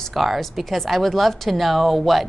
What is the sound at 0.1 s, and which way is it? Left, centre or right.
Speech, centre.